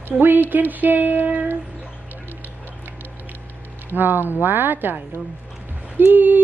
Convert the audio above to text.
We can share. Ngon quá trời luôn.